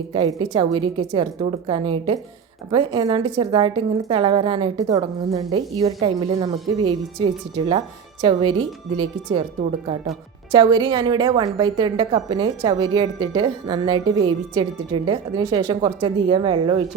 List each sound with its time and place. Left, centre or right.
0.1 s a woman's voice: centre
8.2 s a woman's voice: centre
10.5 s a woman's voice: centre